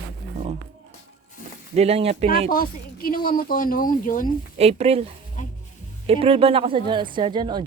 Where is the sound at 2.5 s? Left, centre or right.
Left.